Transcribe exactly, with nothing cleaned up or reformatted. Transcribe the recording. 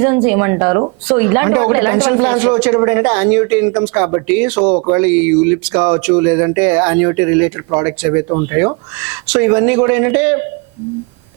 Reasons ఏమంటారు? So ఇలాంటి వాటిలో అంటే ఒకటి పెన్షన్ ఎలాంటి వాళ్ళు ప్లాన్స్ లో వచ్చేటప్పుడు ఏంటంటే యాన్యుటీ ఇన్కమ్స్ కాబట్టి, సో ఒకవేళ ఈ యూలిప్స్ కావచ్చు, లేదంటే annuity related products ఏవైతే ఉంటాయో, సో ఇవన్నీ కూడా ఏంటంటే.